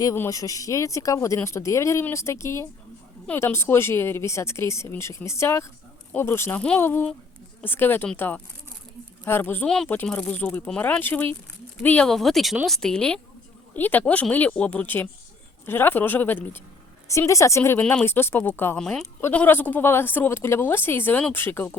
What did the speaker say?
Дивимося, що ще є цікавого, 99 гривень ось такі. Ну і там схожі висять скрізь в інших місцях. Обруч на голову, скелетом та гарбузом, потім гарбузовий помаранчевий. Віяло в готичному стилі. І також милі обручі. Жираф і рожевий ведмідь. 77 гривень намисто з павуками. Одного разу купувала сироватку для волосся і зелену пшикалку.